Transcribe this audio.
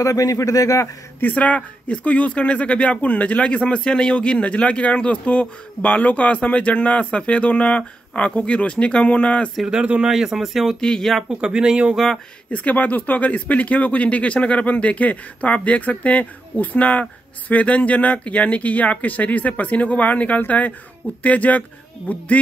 ज़्यादा बेनिफिट देगा। तीसरा, इसको यूज़ करने से कभी आपको नजला की समस्या नहीं होगी। नजला के कारण दोस्तों बालों का असमय झड़ना, सफ़ेद होना, आंखों की रोशनी कम होना, सिर दर्द होना, ये समस्या होती है, ये आपको कभी नहीं होगा। इसके बाद दोस्तों अगर इस पर लिखे हुए कुछ इंडिकेशन अगर अपन देखें तो आप देख सकते हैं उष्णा, स्वेदनजनक यानी कि ये आपके शरीर से पसीने को बाहर निकालता है, उत्तेजक, बुद्धि।